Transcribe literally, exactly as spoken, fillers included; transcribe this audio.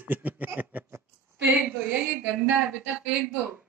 फेंक दो ये ये गंदा है बेटा, फेंक दो।